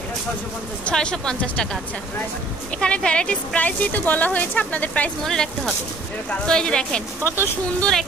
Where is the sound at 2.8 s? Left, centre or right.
Centre.